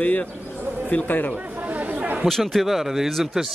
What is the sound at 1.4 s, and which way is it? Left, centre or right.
Chatter, right.